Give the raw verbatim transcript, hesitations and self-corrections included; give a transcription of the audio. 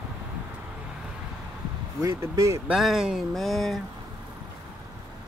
With the big bang, man.